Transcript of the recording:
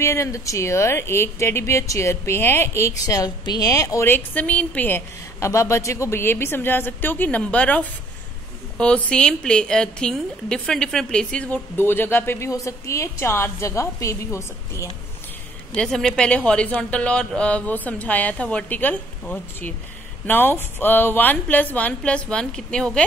Bear in the chair, एक teddy bear chair पे है, एक शेल्फ पे है और एक जमीन पे है। अब आप बच्चे को ये भी समझा सकते हो कि number of same thing different different places, वो दो जगह पे भी हो सकती है, चार जगह पे भी हो सकती है। जैसे हमने पहले हॉरिजॉन्टल और वो समझाया था वर्टिकल, वो चीज। Now 1 + 1 + 1 कितने हो गए?